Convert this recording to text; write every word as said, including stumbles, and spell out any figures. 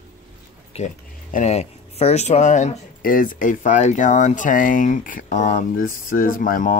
Okay, anyway, first one is a five gallon tank. Um, this is my mom.